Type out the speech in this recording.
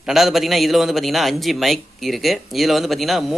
ரெண்டாவது பார்த்தீங்கன்னா இதில் வந்து பார்த்தீங்கன்னா 5 மைக் இருக்குது. இதில் வந்து பார்த்தீங்கன்னா